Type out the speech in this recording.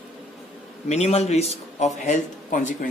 Minimal risk of health consequences.